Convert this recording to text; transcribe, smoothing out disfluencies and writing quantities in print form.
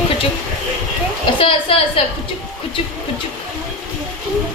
खुचुक, असं असं असं, खुचुक खुचुक खुचुक.